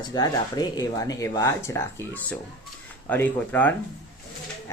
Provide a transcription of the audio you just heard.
ઘાત આપણે એવા ને એવા જ રાખીશું. અઢીકો 3.